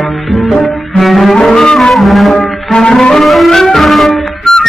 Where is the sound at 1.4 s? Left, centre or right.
Left.